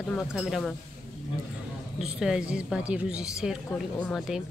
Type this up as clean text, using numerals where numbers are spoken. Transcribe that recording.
Дума камерама. Дӯстои азиз, баъди рӯзи серкорӣ омадем.